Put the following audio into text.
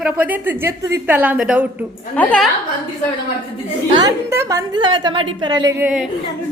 ಪೊದೆತ್ತು ಜೆತ್ತದಿತ್ತಲ್ಲ ಅಂದ ಡೌಟು ಅದ. ಅಂದ ಮಂದಿ ಸಮೇತ ಮಡಿಪೆರಲೆಗೆ.